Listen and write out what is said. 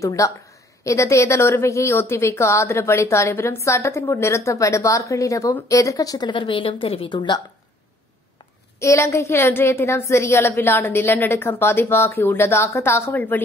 இந்த தேர்தல் உரிமையை ஒத்திவைக்க ஆதரவு அளித்த அனைவரும் சட்டத்தின் முன் நிறுத்தப்படுவார்கள் எனவும் எதிர்க்கட்சித் தலைவர் மேலும் தெரிவித்துள்ளார். இலங்கையில் இன்றைய தினம் சிறிய அளவிலான நிலநடுக்கம் பதிவாகியுள்ளதாக தகவல்.